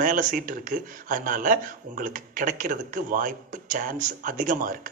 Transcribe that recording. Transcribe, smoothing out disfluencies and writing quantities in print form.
மேலே சீட் இருக்குது. அதனால் உங்களுக்கு கிடைக்கிறதுக்கு வாய்ப்பு சான்ஸ் அதிகமாக இருக்குது.